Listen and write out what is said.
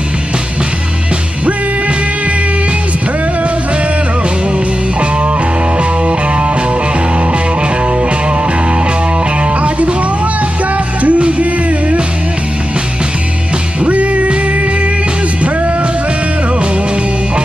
Rings, pearls, and all. I give all I've got to give. Rings, pearls, and all.